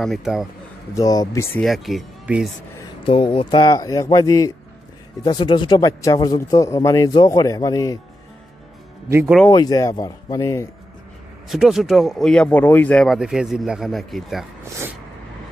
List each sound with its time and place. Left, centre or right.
0.0 s speech: centre
0.9 s speech: centre
3.0 s speech: left
9.1 s speech: centre
9.5 s speech: centre
11.4 s speech: centre